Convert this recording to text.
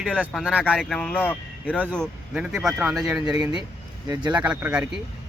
వీడియోల స్పందన కార్యక్రమంలో ఈరోజు వినతి పత్రం అందజేయడం జరిగింది జిల్లా కలెక్టర్ గారికి.